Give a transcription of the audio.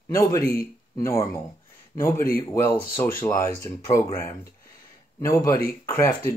Nobody normal, nobody well socialized and programmed, nobody crafted